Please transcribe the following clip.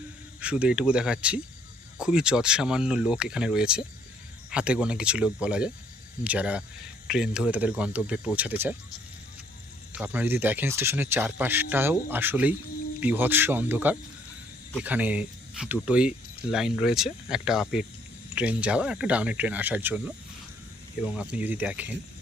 শুধু এটুকু দেখাচ্ছি, খুবই যৎসামান্য লোক এখানে রয়েছে, হাতে গোনা কিছু লোক বলা যায়, যারা ট্রেন ধরে তাদের গন্তব্যে পৌঁছাতে চায়। তো আপনারা যদি দেখেন স্টেশনের চারপাশটাও আসলেই বীভৎস অন্ধকার। এখানে দুটোই লাইন রয়েছে, একটা আপের ট্রেন যাওয়া, একটা ডাউনের ট্রেন আসার জন্য। এবং আপনি যদি দেখেন।